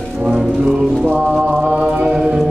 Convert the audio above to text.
Time goes by.